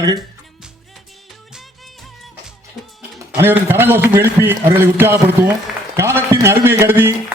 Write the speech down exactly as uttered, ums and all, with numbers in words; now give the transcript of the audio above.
அனைவரும் கரகோஷம் எழுப்பி அவர்களை உற்சாகப்படுத்துவோம். காலத்தின் அருமையை கருதி.